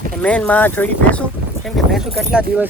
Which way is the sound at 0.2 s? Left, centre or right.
Centre.